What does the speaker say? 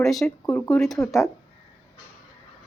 थोडेसे कुरकुरीत होतात.